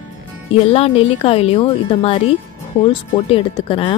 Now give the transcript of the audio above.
எல்லா நெல்லிக்காயிலையும் இந்த மாதிரி ஹோல்ஸ் போட்டு எடுத்துக்கிறேன்.